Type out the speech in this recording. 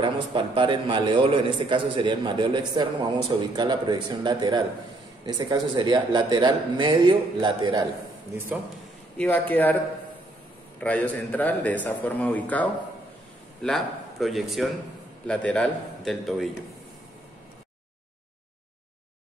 Logramos palpar el maleolo, en este caso sería el maleolo externo, vamos a ubicar la proyección lateral. En este caso sería lateral, medio, lateral. ¿Listo? Y va a quedar rayo central de esta forma ubicado la proyección lateral del tobillo.